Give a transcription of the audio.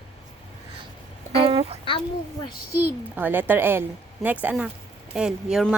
Amu Rashid. Oh, letter L. Next, anak. L. Your